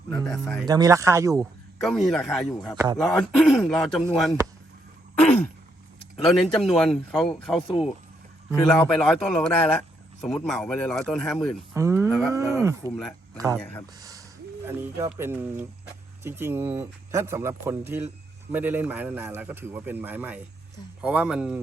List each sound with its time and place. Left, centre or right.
0.1 s a man's voice: centre
0.7 s speech: centre
1.8 s a man's voice: centre
2.7 s speech: centre
3.0 s a man's voice: centre
5.2 s a sound: centre
6.2 s a man's voice: centre
11.7 s speech: centre
14.0 s a sound: centre
14.8 s a man's voice: centre